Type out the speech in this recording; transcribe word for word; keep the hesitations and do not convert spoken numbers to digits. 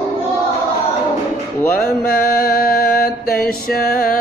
وما تشاءون.